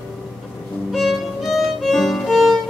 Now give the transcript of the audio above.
(no speech)